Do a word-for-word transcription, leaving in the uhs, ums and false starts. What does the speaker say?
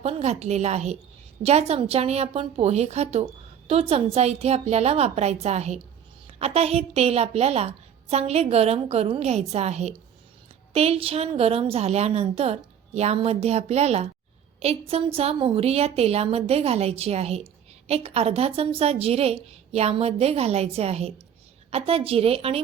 आपण घातलेला आहे. ज्या चमच्याने आपण पोहे खातो तो चमचा इथे आपल्याला वापरायचा आहे. आता हे तेल आपल्याला चांगले गरम करून घ्यायचं आहे. तेल छान गरम झाल्यानंतर यामध्ये आपल्याला एक चमचा मोहरी या तेलामध्ये घालायची आहे. एक अर्धा चमचा जिरे यामध्ये घालायचे आहेत. आता जिरे आणि